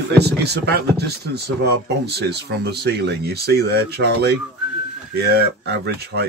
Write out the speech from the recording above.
It's about the distance of our bonces from the ceiling. You see there, Charlie? Yeah, average height